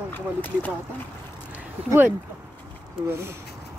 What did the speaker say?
Kumaliplipatan. Wood. Siguro.